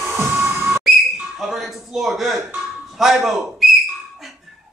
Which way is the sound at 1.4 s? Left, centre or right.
Centre.